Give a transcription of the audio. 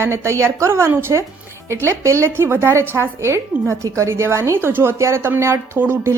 આને તૈયાર કરવાનું છે, એટલે પહેલેથી વધારે છાશ એડ નથી કરી દેવાની. તો જો અત્યારે તમને આ થોડું ઢીલું.